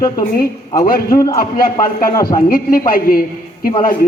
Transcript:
तुम्ही आवर्जून आपल्या पालकांना सांगितली पाहिजे की मला.